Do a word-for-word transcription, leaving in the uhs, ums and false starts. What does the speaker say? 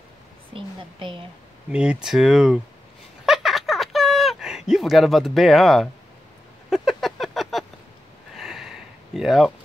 Seeing the bear. Me too. You forgot about the bear, huh? Yep.